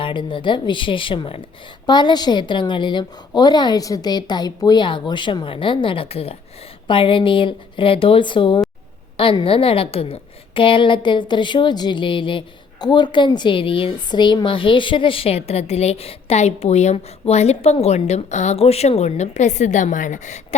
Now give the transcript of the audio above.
ആടുന്നത് വിശേഷമാണ്. പല ക്ഷേത്രങ്ങളിലും ഒരാഴ്ചത്തെ തൈപ്പൂയ ആഘോഷമാണ് നടക്കുക. പഴനിയിൽ രഥോത്സവവും അന്ന് നടക്കുന്നു. കേരളത്തിൽ തൃശ്ശൂർ ജില്ലയിലെ കൂർക്കഞ്ചേരിയിൽ ശ്രീ മഹേശ്വര ക്ഷേത്രത്തിലെ തൈപ്പൂയം വലിപ്പം കൊണ്ടും ആഘോഷം കൊണ്ടും പ്രസിദ്ധമാണ്.